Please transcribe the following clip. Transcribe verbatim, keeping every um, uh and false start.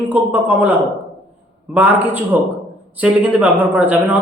হোক বা কমলা হোক বা আর কিছু হোক, সেগুলি কিন্তু ব্যবহার করা যাবে না।